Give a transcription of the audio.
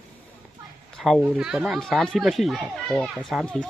เข้านี่ประมาณ 30 นาทีครับ ออกก็ 30